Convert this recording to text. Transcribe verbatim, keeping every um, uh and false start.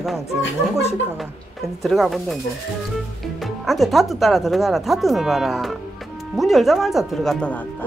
지금 뭔 곳일까가. 근데 들어가 본다 이제. 안테 다트 따라 들어가라. 다트는 봐라. 문 열자마자 들어갔다 나왔다.